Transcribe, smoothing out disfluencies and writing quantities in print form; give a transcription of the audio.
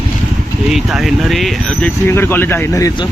हे इथं आहे नरे, जयसिंहगड कॉलेज आहे नरेचं.